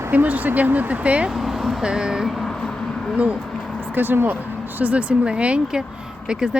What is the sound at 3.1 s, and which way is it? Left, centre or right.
Speech, right.